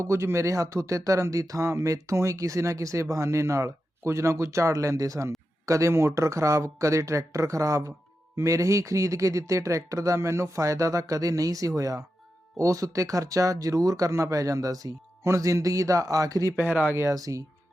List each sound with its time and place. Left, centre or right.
0.0 s speech: right
15.2 s a man's voice: right
16.6 s speech: right
17.2 s a man's voice: right